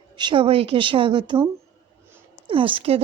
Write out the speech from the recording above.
সবাইকে স্বাগতম। আজকে।